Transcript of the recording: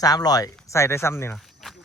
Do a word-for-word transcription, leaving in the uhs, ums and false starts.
สามร้อยใส่ได้ซ้ำนี่นะ